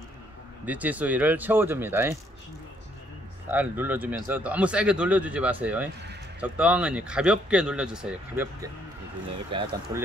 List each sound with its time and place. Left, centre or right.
0.7 s speech: centre
3.4 s speech: centre
9.5 s speech: centre